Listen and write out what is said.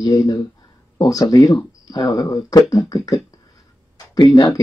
យាយនៅអូស្ត្រាលីនោះហើយគិតពីរនាក់។